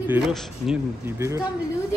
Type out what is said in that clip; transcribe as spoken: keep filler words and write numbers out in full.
Берешь? Нет, не берешь. Там люди.